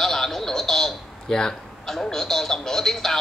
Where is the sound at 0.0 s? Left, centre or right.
Centre.